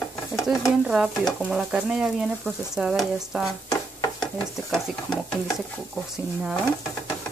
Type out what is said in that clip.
Esto es bien rápido, como la carne ya viene procesada, ya está casi como quien dice cocinada.